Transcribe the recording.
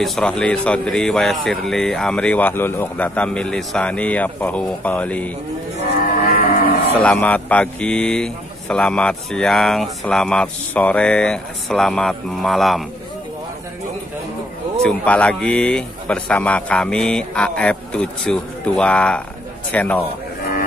Israh li sadri wa yassir li amri wahlul 'uqdatam min lisani yafqahu qawli. Selamat pagi, selamat siang, selamat sore, selamat malam. Jumpa lagi bersama kami AF72 Channel.